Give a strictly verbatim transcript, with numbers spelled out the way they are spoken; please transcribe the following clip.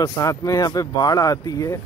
और साथ में यहाँ पे बाढ़ आती है।